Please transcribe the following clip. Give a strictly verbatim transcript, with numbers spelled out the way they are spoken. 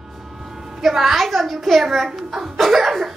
Get my eyes on you, camera.